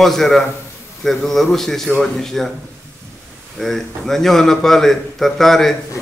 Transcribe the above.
Озера, це Білорусі сьогоднішня. На нього напали татари.